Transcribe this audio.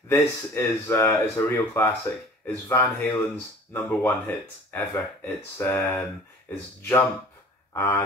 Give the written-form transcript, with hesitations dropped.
This is a real classic. It's Van Halen's number one hit ever. It's Jump. And